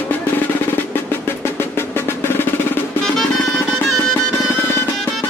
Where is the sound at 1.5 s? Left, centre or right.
Left.